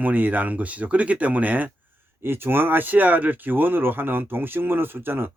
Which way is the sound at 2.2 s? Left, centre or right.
Right.